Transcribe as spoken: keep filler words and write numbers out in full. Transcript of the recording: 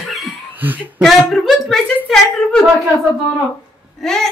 Remote ma jirtaa remote? Waa kaasa doono.